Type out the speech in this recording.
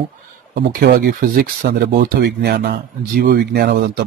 ಮುಖ್ಯವಾಗಿ ಫಿಸಿಕ್ಸ್ ಅಂದ್ರೆ ಭೌತ ವಿಜ್ಞಾನ, ಜೀವ ವಿಜ್ಞಾನವಾದಂಥ.